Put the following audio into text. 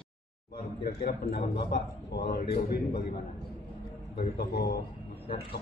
Kira-kira pandangan Bapak soal DOB ini bagaimana? Sebagai tokoh masyarakat.